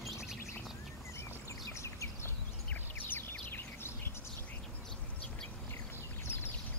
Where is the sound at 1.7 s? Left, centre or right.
Left.